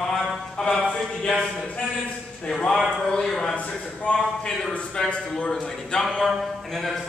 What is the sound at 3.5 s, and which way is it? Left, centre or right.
A man's voice, left.